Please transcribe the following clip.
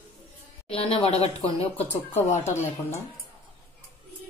ఇలానే వడగట్టుకోండి, ఒక్క చుక్క వాటర్ లేకుండా.